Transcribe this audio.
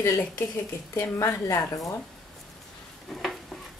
El esqueje que esté más largo.